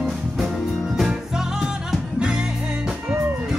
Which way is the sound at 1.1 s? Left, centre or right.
Centre.